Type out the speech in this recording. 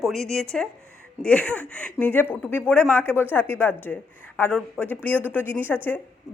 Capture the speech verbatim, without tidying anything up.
পরিয়ে দিয়েছে, দিয়ে নিজে টুপি পরে মাকে বলছে হ্যাপি বার্থডে। আর ওর ওই যে প্রিয় দুটো জিনিস আছে।